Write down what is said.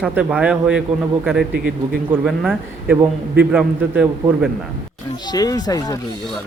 সাথে ভায়া হয়ে কোনো প্রকারের টিকিট বুকিং করবেন না এবং বিভ্রান্তিতে পড়বেন না। সেই সাইজের রুই এবার।